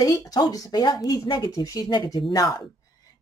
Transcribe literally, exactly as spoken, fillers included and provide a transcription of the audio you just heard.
See, I told you, Sophia, he's negative, she's negative. No.